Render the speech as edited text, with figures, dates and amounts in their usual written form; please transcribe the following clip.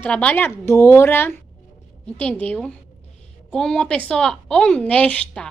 Trabalhadora, entendeu? Como uma pessoa honesta.